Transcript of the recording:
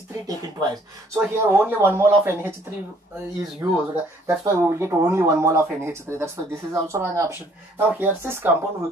Taken twice. So here only 1 mole of NH3 is used. That's why we will get only 1 mole of NH3. That's why this is also wrong option. Now here cis compound we